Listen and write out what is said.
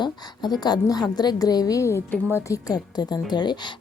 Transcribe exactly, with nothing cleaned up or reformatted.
ಅದಕ್ಕೆ ಅದನ್ನು ಹಾಕಿದ್ರೆ ಗ್ರೇವಿ ತುಂಬ ಥಿಕ್ ಆಗ್ತೈತೆ ಅಂಥೇಳಿ.